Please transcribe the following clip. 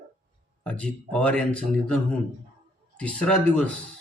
अजित पवार यांचं निधन होऊन तिसरा दिवस.